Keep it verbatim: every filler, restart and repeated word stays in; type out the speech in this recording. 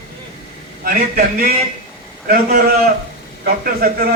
आणि त्यांनी खर तर डॉक्टर सत्यनारायण.